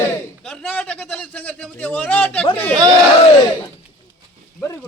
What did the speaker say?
ಕರ್ನಾಟಕ ದಲಿತ ಸಂಘರ್ಷ ಸಮಿತಿಯ ಹೋರಾಟಕ್ಕೆ.